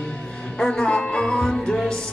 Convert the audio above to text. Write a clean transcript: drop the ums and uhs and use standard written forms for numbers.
Or not understand.